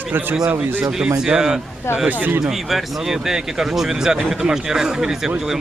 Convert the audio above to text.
Працював із Автомайданом постійно. Є дві версії. Деякі кажуть, що він взятий під домашній арешт, і міліція хотіла.